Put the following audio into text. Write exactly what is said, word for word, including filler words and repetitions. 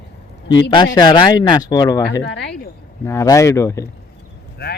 ઈ પાછા રાઈના છોડવા છે. ના, રાયડો છે.